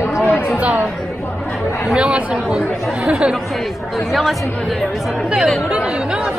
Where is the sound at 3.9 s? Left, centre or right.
Centre.